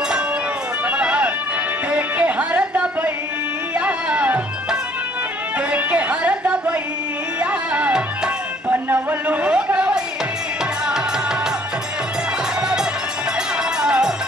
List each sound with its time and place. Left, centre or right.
0.8 s a sound: centre
1.9 s music: centre
3.8 s tabla: centre
5.7 s music: centre
8.6 s a sound: right
13.7 s music: centre